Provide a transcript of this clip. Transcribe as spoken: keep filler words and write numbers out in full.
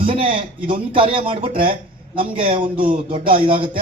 ಮೊದಲನೇ ಇದೊಂದು ಕಾರ್ಯ ಮಾಡಿಬಿಟ್ರೆ ನಮಗೆ ಒಂದು ದೊಡ್ಡ ಇದಾಗುತ್ತೆ.